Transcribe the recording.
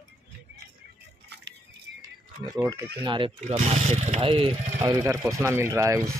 Road के किनारे पूरा मार्केट है भाई। और इधर कोसना मिल रहा है उस।